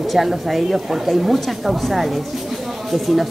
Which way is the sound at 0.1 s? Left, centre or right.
Centre.